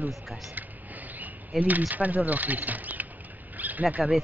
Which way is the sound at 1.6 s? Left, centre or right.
Right.